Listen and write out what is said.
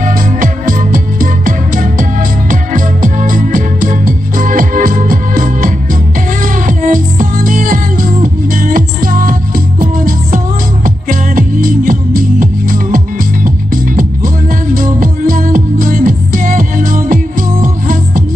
Entre el sol y la luna está tu corazón, cariño mío. Volando, volando en el cielo dibujas.